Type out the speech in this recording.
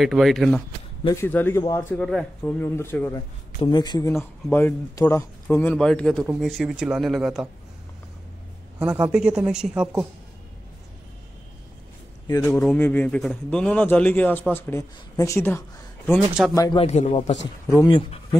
Bite bite करना। Maxi जाली के बाहर से कर रहा है, रोमियो अंदर से कर रहा है। तो मैक्सी भी ना बाइट, थोड़ा रोमियो ने बाइट किया तो मैक्सी भी चिल्लाने लगा था, है ना। कहाँ पे किया था मैक्सी आपको? ये देखो रोमियो भी यहीं पे खड़ा है, दोनों ना जाली के आसपास खड़े हैं। मैक्सी इधर रोमियो के साथ बाइट बाइट खेलो वापस से। रोमियो।